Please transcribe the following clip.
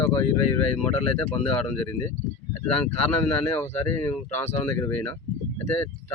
ఒక 20-25 మోటార్లు అయితే బంద్ కావడం జరిగింది. అయితే దానికి కారణం ఏంటంటే ఒకసారి నేను ట్రాన్స్ఫార్మర్ దగ్గర పోయినా. అయితే.